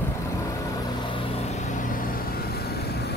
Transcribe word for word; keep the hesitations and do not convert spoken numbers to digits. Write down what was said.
(no speech)